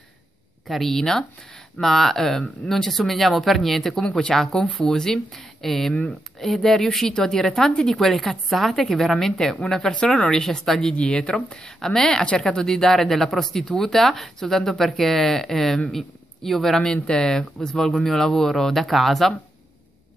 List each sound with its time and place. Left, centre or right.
0.7 s speech: centre
0.9 s speech: centre
5.3 s speech: centre
9.7 s speech: left
10.4 s speech: centre
10.8 s speech: left
11.8 s speech: centre
16.8 s speech: left; by 19.3 s centre